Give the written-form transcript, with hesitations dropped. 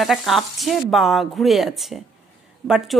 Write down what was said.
কাঁপছে বা ঘুরে যাচ্ছে, বাট।